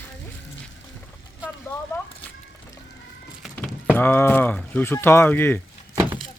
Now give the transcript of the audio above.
그럼 넣어봐. 야, 저기 좋다 여기.